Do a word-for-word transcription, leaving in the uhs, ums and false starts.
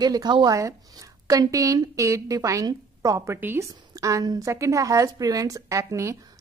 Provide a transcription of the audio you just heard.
ये लिखा हुआ है contain age defying properties and second है helps prevents acne.